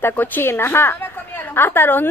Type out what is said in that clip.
Esta cochina, ajá. Hasta los